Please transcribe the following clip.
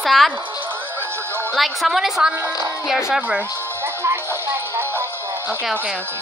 Sad. Like someone is on your server. That's my friend. That's my friend. Okay.